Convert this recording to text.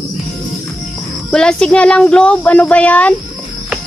Wala signal ang Globe. Ano ba yan?